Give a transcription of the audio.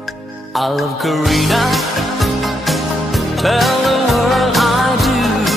I love Karina, tell the world I do.